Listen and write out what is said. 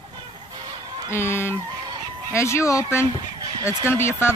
And as you open, it's going to be a feather.